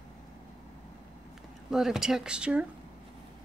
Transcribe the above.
A lot of texture.